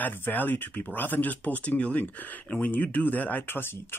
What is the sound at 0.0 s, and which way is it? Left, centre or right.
Speech, left.